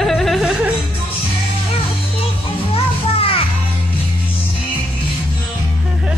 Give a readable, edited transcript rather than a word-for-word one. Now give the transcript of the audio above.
It's like a robot.